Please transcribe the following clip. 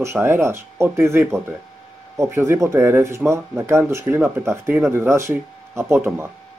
Αέρας, οτιδήποτε. Οποιοδήποτε ερέθισμα να κάνει το σκυλί να πεταχτεί ή να αντιδράσει απότομα.